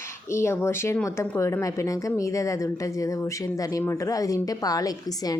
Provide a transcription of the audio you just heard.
ఈ వర్షన్ మొత్తం కోయడం అయిపోయినాక మీద అది ఉంటుంది కదా వర్షన్, దాన్ని ఏమంటారు, అవి తింటే పాలు ఎక్కువ ఇస్తాయి.